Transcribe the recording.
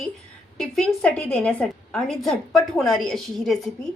टिफिनसाठी देण्यासाठी आणि झटपट होणारी अशी ही रेसिपी.